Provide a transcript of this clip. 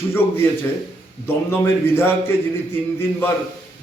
সুযোগ দিয়েছে দমদমের বিধায়ককে, যিনি তিনবার।